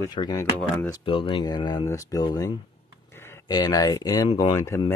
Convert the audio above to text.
Which are going to go on this building and on this building. And I am going to